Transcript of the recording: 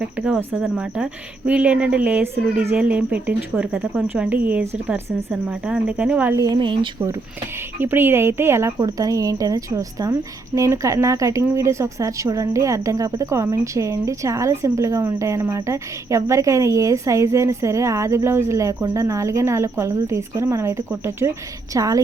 పర్ఫెక్ట్గా వస్తుంది అనమాట. వీళ్ళు ఏంటంటే లేసులు డిజైన్లు ఏం పెట్టించుకోరు కదా, కొంచెం అంటే ఏజ్డ్ పర్సన్స్ అనమాట, అందుకని వాళ్ళు ఏమి వేయించుకోరు. ఇప్పుడు ఇదైతే ఎలా కుడతాను ఏంటి అనేది చూస్తాం. నేను నా కటింగ్ వీడియోస్ ఒకసారి చూడండి, అర్థం కాకపోతే కామెంట్ చేయండి. చాలా సింపుల్గా ఉంటాయి అన్నమాట. ఎవరికైనా ఏ సైజ్ అయినా సరే ఆది బ్లౌజ్ లేకుండా నాలుగే నాలుగు కొలతలు తీసుకొని మనమైతే కుట్టొచ్చు. చాలా.